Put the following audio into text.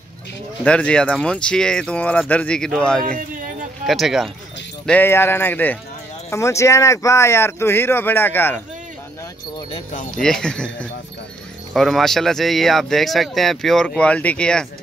दर्जी आता मुंशी है तुम वाला दर्जी की दो आ गए कट्ठे का दे यार ऐनक दे मुंशी ऐनक पा यार तू हीरो बड़ा कर ये। और माशाल्लाह से ये आप देख सकते हैं प्योर क्वालिटी की है।